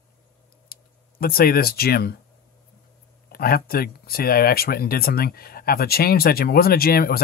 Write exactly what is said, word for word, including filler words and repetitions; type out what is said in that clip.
Let's say this gym. I have to say that I actually went and did something. I have to change that gym. It wasn't a gym. It was